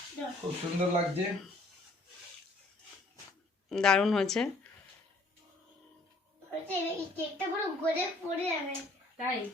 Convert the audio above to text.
খুব সুন্দর লাগছে। দারুণ হয়েছে। এই কেকটা পুরো গলে পড়ে যাবে। তাই।